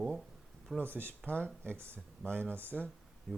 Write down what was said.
플러스 18x 마이너스.